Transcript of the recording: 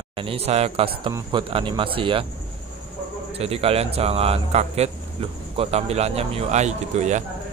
Ini saya custom buat animasi ya. Jadi kalian jangan kaget, loh kok tampilannya MIUI gitu ya.